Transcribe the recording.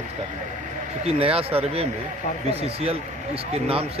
करना है, क्योंकि नया सर्वे में बीसीसीएल इसके नाम से।